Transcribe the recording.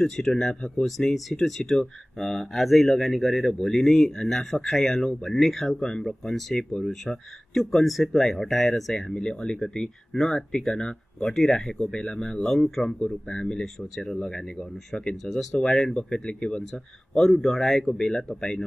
छिटो नाफा खोज्ने, छिटो छिटो आजै लगानी गरेर भोलि नै नाफा खाइहालौँ भन्ने खालको हाम्रो कन्सेप्टहरू छ। त्यो कन्सेप्टलाई हटाएर चाहिँ हामीले अलिकति नआत्तिकन घटिराखेको बेलामा लङ टर्मको रूपमा हामीले सोचेर लगानी गर्न सकिन्छ। जस्तो वारेन बफेटले के भन्छ, अरू डराएको बेला तपाईँ।